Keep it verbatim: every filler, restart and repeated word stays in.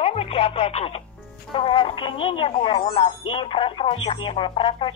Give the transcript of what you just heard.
Попробуйте оплатить. Чтобы у вас пени не было у нас и просрочек не было. Просрочек.